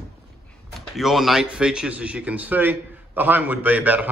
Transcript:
The ornate features, as you can see, the home would be about